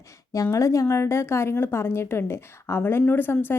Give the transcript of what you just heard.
ഞങ്ങൾ ഞങ്ങളുടെ കാര്യങ്ങൾ പറഞ്ഞിട്ടുണ്ട്. അവളെന്നോട്.